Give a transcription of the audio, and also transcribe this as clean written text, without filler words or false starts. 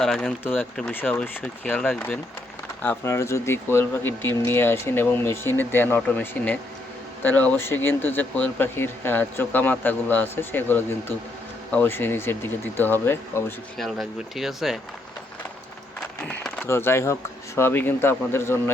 তারা কিন্তু একটা বিষয় অবশ্যই খেয়াল রাখবেন, আপনারা যদি কোয়েল পাখির ডিম নিয়ে আসেন এবং মেশিনে দেন, অটো মেশিনে, তাহলে অবশ্যই কিন্তু যে কোয়েল পাখির চোকা মাথাগুলো আছে সেগুলো কিন্তু অবশ্যই নিচের দিকে দিতে হবে, অবশ্যই খেয়াল রাখবেন, ঠিক আছে? তো যাই হোক, সবই কিন্তু আপনাদের জন্য।